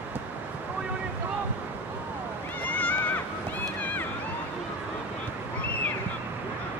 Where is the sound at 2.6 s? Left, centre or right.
Left.